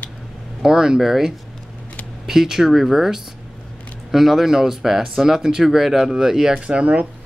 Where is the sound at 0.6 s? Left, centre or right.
Centre.